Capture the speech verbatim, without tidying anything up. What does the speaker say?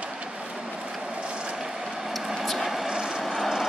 (no speech)